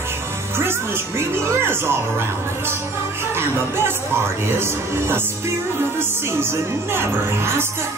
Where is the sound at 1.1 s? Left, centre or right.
Right.